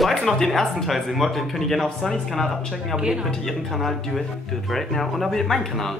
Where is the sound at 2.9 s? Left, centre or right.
Centre.